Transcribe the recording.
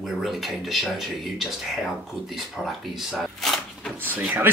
We're really keen to show to you just how good this product is. So let's see how this